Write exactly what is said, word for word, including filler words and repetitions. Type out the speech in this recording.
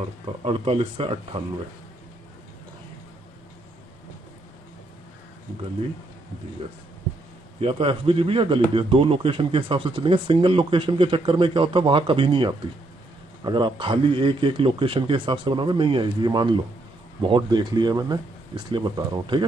अड़तालीस से अट्ठानवे गली डी एस, या तो F B G B या गली डी एस, दो लोकेशन के हिसाब से चलेंगे। सिंगल लोकेशन के चक्कर में क्या होता है, वहाँ कभी नहीं आती। अगर आप खाली एक एक लोकेशन के हिसाब से बनाओगे नहीं आएगी, ये मान लो, बहुत देख लिया मैंने इसलिए बता रहा हूँ, ठीक है।